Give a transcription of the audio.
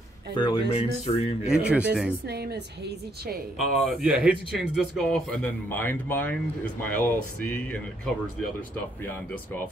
Fairly mainstream. Yeah. Interesting. Your business name is Hazy Chains. Yeah, Hazy Chains Disc Golf, and then Mind Mind is my LLC, and it covers the other stuff beyond disc golf.